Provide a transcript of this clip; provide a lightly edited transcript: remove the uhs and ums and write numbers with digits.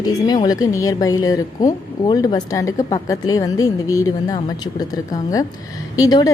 உங்களுக்கு நியர்பையில் இருக்கும். Old bus ஸ்டாண்டுக்கு பக்கத்துலேயே வந்து இந்த வீடு வந்து அமைச்சு கொடுத்துருக்காங்க. இதோட